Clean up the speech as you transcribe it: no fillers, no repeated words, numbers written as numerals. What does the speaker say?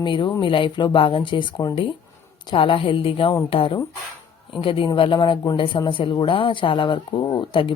మీరు మీ లైఫ్లో భాగం చేసుకోండి, చాలా హెల్తీగా ఉంటారు. ఇంకా దీనివల్ల మనకు గుండె సమస్యలు కూడా చాలా వరకు తగ్గి.